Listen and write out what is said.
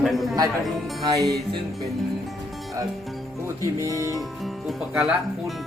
ไทยบำรุงไทยซึ่งเป็น ผู้ที่มีอุปการะคุณ